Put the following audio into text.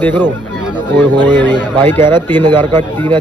देख रहे हो, ओए होए भाई कह रहा है 3000 का, तीन।